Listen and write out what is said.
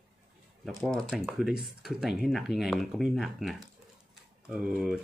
แล้วก็แต่งคือแต่งให้หนักยังไงมันก็ไม่หนักไง